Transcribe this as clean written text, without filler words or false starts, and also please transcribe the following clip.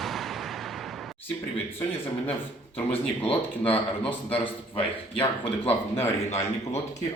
Всім привіт! Сьогодні замінив тормозні колодки на Renault Sandero Stepway. Я клав не оригінальні колодки,